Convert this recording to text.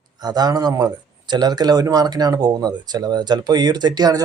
അതാണ് നമ്മൾ ചിലർക്കെല്ലാം ഒരു മാർക്കിനാണ് പോകുന്നത്. ചിലപ്പോൾ ഈ ഒരു തെറ്റ് കാണിച്ചു.